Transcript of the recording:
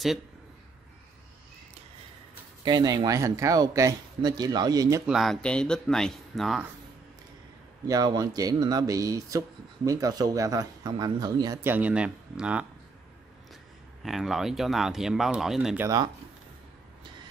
Cây này ngoại hình khá ok, nó chỉ lỗi duy nhất là cái đít này nó do vận chuyển nên nó bị xúc miếng cao su ra thôi, không ảnh hưởng gì hết trơn nha anh em. Đó, hàng lỗi chỗ nào thì em báo lỗi anh em cho đó.